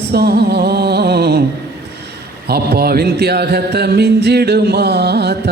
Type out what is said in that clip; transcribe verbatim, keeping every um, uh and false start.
அப்பாவின் தியாகத்தை மிஞ்சிடுமா?